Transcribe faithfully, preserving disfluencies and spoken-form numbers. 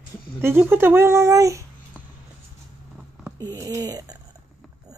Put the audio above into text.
Did you put the wheel on right? Yeah.